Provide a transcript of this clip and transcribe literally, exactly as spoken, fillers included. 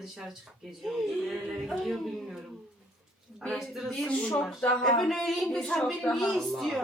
Dışarı çıkıp geziyormuş. Nerelere gidiyor bilmiyorum. Araştırılsın Bir, bir bunlar. şok daha. E ben öyleyim de sen Bir şok daha. beni niye istiyorsun?